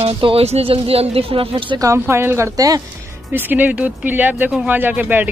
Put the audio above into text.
तो इसलिए जल्दी जल्दी फटाफट से काम फाइनल करते हैं। विस्की ने भी दूध पी लिया, अब देखो वहाँ जाके बैठ।